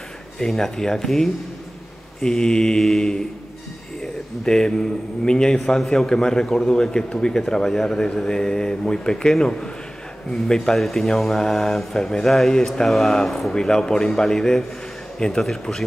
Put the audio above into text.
E nací aquí e de miña infancia o que máis recordo é que tuve que traballar desde moi pequeno. Meu padre tiña unha enfermedade e estaba jubilado por invalidez e entonces.